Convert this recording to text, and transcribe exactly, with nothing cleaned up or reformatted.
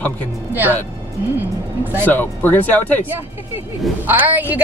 Yeah. Pumpkin bread. Mm, I'm excited. So we're gonna see how it tastes. Yeah. All right, you guys.